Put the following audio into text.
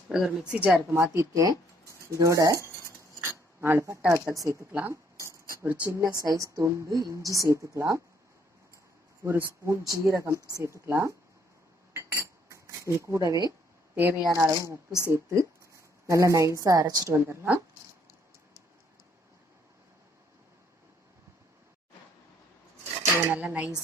அது ஒரு மிக்சி ஜாருக்கு மாற்றிருக்கேன். இதோட 4 பட்டை வத்தல் சேர்த்துக்கலாம். ஒரு சின்ன சைஸ் துண்டு இஞ்சி சேர்த்துக்கலாம். ஒரு ஸ்பூன் ஜீரகம் சேர்த்துக்கலாம். இது கூடவே தேவையான அளவு உப்பு சேர்த்து நல்லா நைஸாக அரைச்சிட்டு வந்துடலாம். இதை நல்லா நைஸாக.